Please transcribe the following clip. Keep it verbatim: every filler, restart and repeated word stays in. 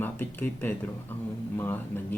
Lumapit kay Pedro ang mga.